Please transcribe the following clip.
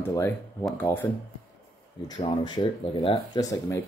Delay. I went golfing. New Toronto shirt. Look at that. Just like the Maple.